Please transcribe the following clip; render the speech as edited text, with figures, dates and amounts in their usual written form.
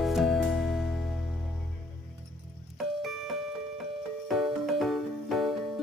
(no speech)